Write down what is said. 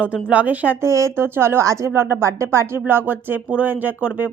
নতুন ব্লগের সাথে। তো চলো আজকের ব্লগটা বার্থডে পার্টির ব্লগ হচ্ছে, পুরো এনজয় করবে।